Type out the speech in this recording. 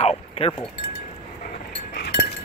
Ow, careful.